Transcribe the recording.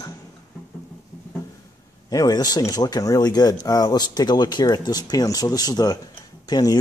Anyway, this thing's looking really good. Let's take a look here at this pin. So this is the pin